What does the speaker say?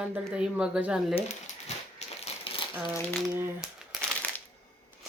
नंतर ते मगज आणले आणि.